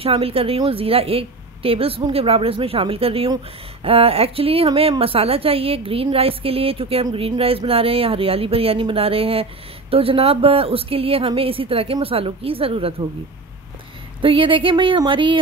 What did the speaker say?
शामिल कर रही हूँ। ज़ीरा 1 टेबलस्पून के बराबर इसमें शामिल कर रही हूँ। एक्चुअली हमें मसाला चाहिए ग्रीन राइस के लिए, चूँकि हम ग्रीन राइस बना रहे हैं या हरियाली बिरयानी बना रहे हैं, तो जनाब उसके लिए हमें इसी तरह के मसालों की ज़रूरत होगी। तो ये देखें भाई, हमारी